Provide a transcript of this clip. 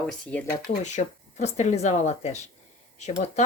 Ось є для того, щоб простерилізувала теж. Щоб отак.